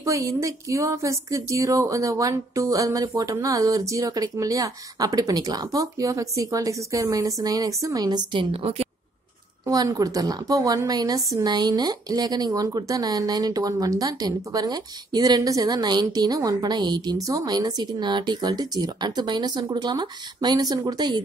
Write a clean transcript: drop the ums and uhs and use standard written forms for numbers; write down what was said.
இப்போ இந்த Q of எஸ்க்கு 0, அந்த 1 2 அது மாதிரி போட்டோம்னா அது ஒரு 0 கிடைக்கும் இல்லையா? அப்படி பண்ணிக்கலாம். அப்போ q of x equal x square minus 9x minus 10. Okay, 1 கொடுத்துடலாம். அப்போ 1 மைனஸ் 9 இல்லையாக்கா நீங்கள் 1 கொடுத்தா 9 இன்ட்டு 1 1 தான் 10. இப்போ பாருங்கள், இது ரெண்டும் சேர்ந்தா 19, 1 பண்ணால் 18. So minus 18 not equal to 0. அடுத்து மைனஸ் 1 கொடுக்கலாமா? மைனஸ் 1 கொடுத்தா.